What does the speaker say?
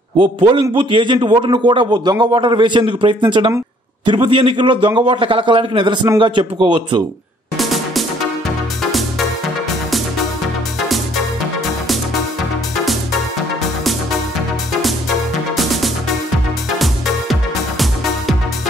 ఓ polling booth agent ఓటును కూడా ఓ దొంగ ఓటరు వేసేందుకు ప్రయత్నించడం తిరుపతి ఎన్నికల్లో దొంగ ఓట్ల కలకలానికి నిదర్శనంగా చెప్పుకోవచ్చు.